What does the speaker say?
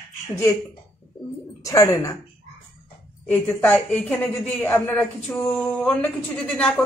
যে ছাড়ে না। এই তো তাই এইখানে যদি আপনারা কিছু অন্য কিছু যদি না।